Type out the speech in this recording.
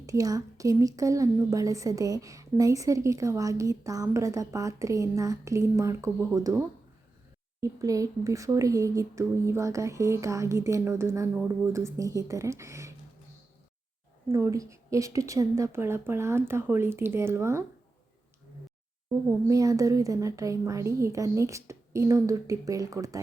ರೀತಿಯ ಕೆಮಿಕಲನ್ನು ಬಳಸದೆ ನೈಸರ್ಗಿಕವಾಗಿ ತಾಮ್ರದ ಪಾತ್ರೆಯನ್ನು ಕ್ಲೀನ್ ಮಾಡ್ಕೋಬಹುದು. ಈ ಪ್ಲೇಟ್ ಬಿಫೋರ್ ಹೇಗಿತ್ತು, ಇವಾಗ ಹೇಗಾಗಿದೆ ಅನ್ನೋದನ್ನು ನೋಡ್ಬೋದು ಸ್ನೇಹಿತರೆ. ನೋಡಿ ಎಷ್ಟು ಚಂದ ಪಳಪಳ ಅಂತ ಹೊಳಿತಿದೆ ಅಲ್ವಾ? ಒಮ್ಮೆಯಾದರೂ ಇದನ್ನು ಟ್ರೈ ಮಾಡಿ. ಈಗ ನೆಕ್ಸ್ಟ್ ಇನ್ನೊಂದು ಟಿಪ್ ಹೇಳ್ಕೊಡ್ತಾ.